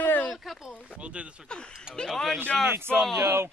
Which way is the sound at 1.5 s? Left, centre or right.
Centre.